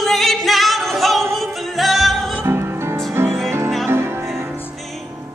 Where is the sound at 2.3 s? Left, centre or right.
Right.